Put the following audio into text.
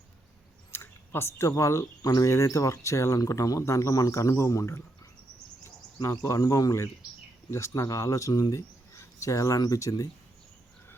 First of all మనం ఏదైతే work చేయాలనుకుంటామో దాంట్లో మనకు అనుభవం ఉండాలి. నాకు అనుభవం లేదు, జస్ట్ నాకు ఆలోచన ఉంది, చేయాలనిపించింది.